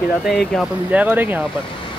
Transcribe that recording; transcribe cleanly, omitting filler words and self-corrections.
जाते हैं, एक यहाँ पर मिल जाएगा और एक यहाँ पर।